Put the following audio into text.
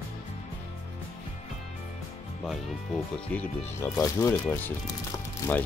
Mais um pouco aqui desses abajures, agora mais.